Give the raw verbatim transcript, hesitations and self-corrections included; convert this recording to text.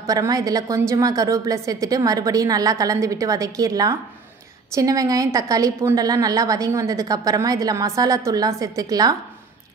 அப்புறமா இதில் கொஞ்சமாக கருவேப்பிலை சேர்த்துட்டு மறுபடியும் நல்லா கலந்து விட்டு வதக்கிடலாம். சின்ன வெங்காயம், தக்காளி, பூண்டெல்லாம் நல்லா வதங்கி வந்ததுக்கப்புறமா இதில் மசாலா தூள்லாம் சேர்த்துக்கலாம்.